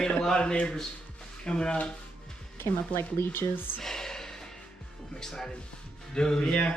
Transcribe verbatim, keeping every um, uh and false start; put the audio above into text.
A lot of neighbors coming up. Came up like leeches. I'm excited. Dude. But yeah.